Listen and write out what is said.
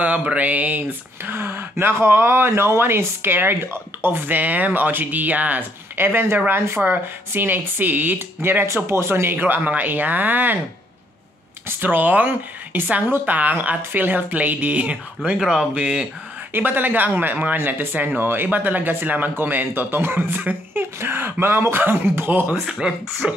Brains. Nako, no one is scared of them, Ogie Diaz. Even the run for Senate seat, diretso Poso Negro ang mga iyan. Strong, isang lutang at PhilHealth lady. Loy, grabe. Iba talaga ang mga netizen, no? Iba talaga sila magkomento tungkol sa mga mukhang balls.